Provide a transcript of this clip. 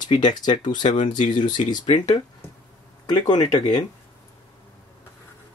HP DeskJet 2700 series printer. Click on it again.